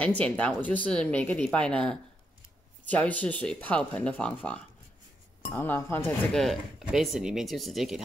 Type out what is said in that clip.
很简单，我就是每个礼拜呢浇一次水泡盆的方法，然后呢放在这个杯子里面，就直接给它。